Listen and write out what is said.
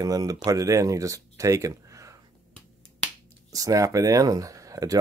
And then to put it in, you just take and snap it in and adjust.